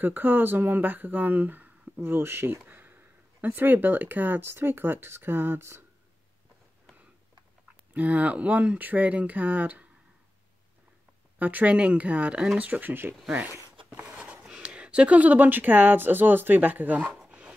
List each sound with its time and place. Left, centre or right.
0.0 s speech: right
2.6 s a sound: right
3.4 s speech: right
7.9 s speech: centre
11.3 s speech: right
17.2 s a sound: centre